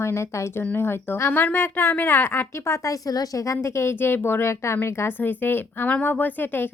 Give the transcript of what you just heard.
হয় না, তাই জন্যই হয়তো। আমার মা একটা আমের আটি পাতাইছিল, সেখান থেকে এই যে বড় একটা আমের গাছ হয়েছে। আমার মা বলছে এটা।